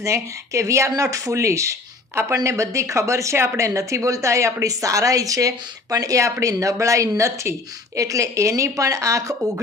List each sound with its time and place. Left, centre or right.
0.0 s a woman's voice: right